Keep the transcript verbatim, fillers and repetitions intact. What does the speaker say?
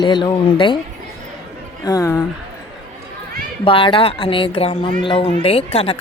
లో ఉండే బాడా అనే గ్రామంలో ఉండే కనక.